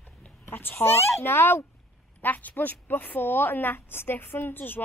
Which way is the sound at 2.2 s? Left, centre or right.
Left.